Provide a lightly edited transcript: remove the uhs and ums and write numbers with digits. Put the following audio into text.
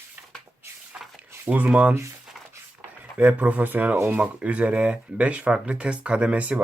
uzman ve profesyonel olmak üzere 5 farklı test kademesi var.